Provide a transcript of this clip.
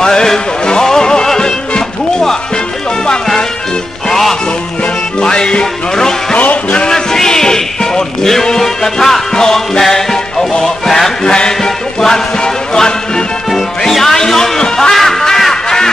ไปสวรรค์ ทั่วพยมว่าไง ส่งลงไปนรกโลกกันนะสิ ต้นนิ้วกระทะทองแดงเอาหอกแหลมแทงทุกวันทุกวัน พระยายม